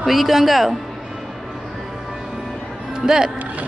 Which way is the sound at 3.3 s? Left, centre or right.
Right.